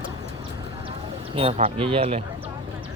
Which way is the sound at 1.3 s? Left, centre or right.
Right.